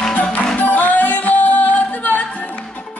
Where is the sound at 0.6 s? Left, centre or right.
Left.